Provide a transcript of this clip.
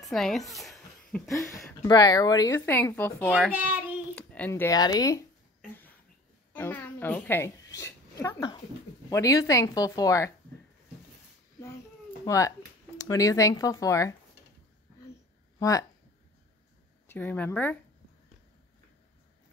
It's nice. Briar, what are you thankful for? And Daddy. And Daddy? And Mommy. Okay. What are you thankful for? What? What are you thankful for? What? Do you remember?